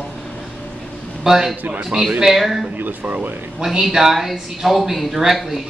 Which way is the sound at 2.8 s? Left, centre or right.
Right.